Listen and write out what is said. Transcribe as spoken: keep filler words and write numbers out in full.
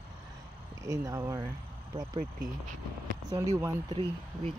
In our property. It's only one tree which